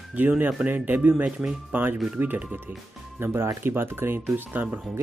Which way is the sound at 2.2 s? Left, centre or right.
Right.